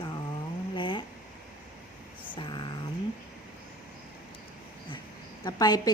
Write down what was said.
2 และ 3 ต่อไปเป็น